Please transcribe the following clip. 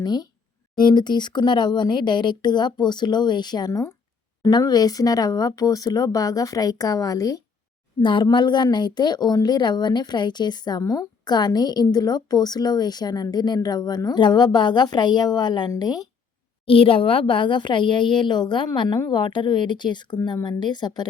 నేను తీసుకున్న రవ్వని డైరెక్ట్గా పోసులో వేశాను. మనం వేసిన రవ్వ పోసులో బాగా ఫ్రై కావాలి. నార్మల్గానైతే ఓన్లీ రవ్వనే ఫ్రై చేస్తాము, కానీ ఇందులో పోసులో వేశానండి నేను రవ్వను. రవ్వ బాగా ఫ్రై అవ్వాలండి. ఈ రవ్వ బాగా ఫ్రై అయ్యేలోగా మనం వాటర్ వేడి చేసుకుందామండి సపరేట్.